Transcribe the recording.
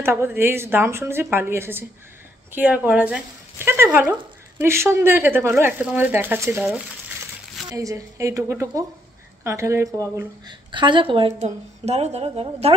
তারপর এই দাম শুনেছি পালিয়ে এসেছে, কি আর করা যায়। খেতে ভালো, নিঃসন্দেহে খেতে ভালো। একটা তোমাদের দেখাচ্ছি, দাঁড়াও। এই যে এইটুকুটুকু কাঁঠালের কোয়াগুলো, খাজা কোয়া একদম। দাঁড়াও দাঁড়াও দাঁড়াও দাঁড়াও।